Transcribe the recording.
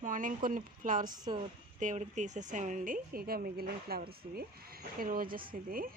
Morning కొన్ని flowers దేవుడికి తీసేసామండి. ఇక మిగిలిన ఫ్లవర్స్ ఇవి, ఈ రోజెస్ ఇది.